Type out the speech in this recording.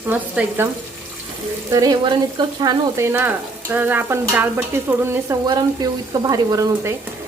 मस्त एकदम. तर हे वरण इतकं छान होतंय ना, तर आपण दालबट्टी सोडून नुसतं वरण पिऊ, इतकं भारी वरण होतंय.